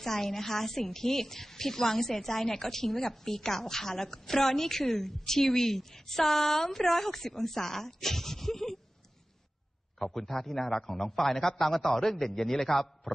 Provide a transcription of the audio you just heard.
ใจนะคะ สิ่งที่ผิดหวังเสียใจเนี่ยก็ทิ้งไว้กับปีเก่าค่ะ แล้วเพราะนี่คือทีวี 360 องศา ขอบคุณท่าที่น่ารักของน้องฝ้ายนะครับ ตามกันต่อเรื่องเด่นเย็นนี้เลยครับ